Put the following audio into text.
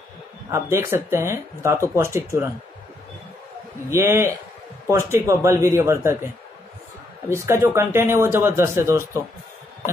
आप देख सकते हैं धातु पौष्टिक चूर्ण, ये पौष्टिक व बल वीर्यवर्धक है। अब इसका जो कंटेंट है वो ज़बरदस्त है दोस्तों।